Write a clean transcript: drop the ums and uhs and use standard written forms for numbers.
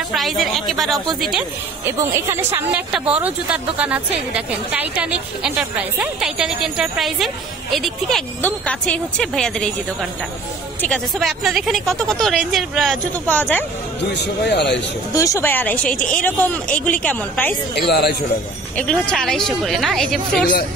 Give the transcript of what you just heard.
প্রাইজের একেবারে অপোজিটে। এবং এখানে সামনে একটা বড় জুতার দোকান আছে, এই যে দেখেন টাইটানিক এন্টারপ্রাইজ। হ্যাঁ, টাইটানিক এন্টারপ্রাইজের এদিক থেকে একদম কাছেই হচ্ছে ভাইয়াদের এই যে দোকানটা। ঠিক আছে, সবাই আপনাদের এখানে কত কত রেঞ্জের জুতো পাওয়া যায়? 200 বাই 250। 200 বাই 250। এই যে এরকম, এগুলি কেমন প্রাইস? এগুলো 250 টাকা। এগুলো হচ্ছে 250 করে না? এই যে ফ্রুটস।